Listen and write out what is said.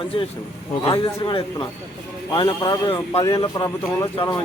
మంచి చేసిండు. నాకు తెలిసిన కూడా చెప్తున్నా, ఆయన 10 ఏళ్ళ ప్రభుత్వంలో చాలా.